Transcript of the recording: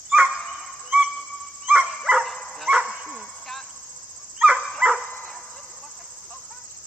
No. Okay, no. Watch your shoe. Stop. Scooter, walk up. Oh, cross.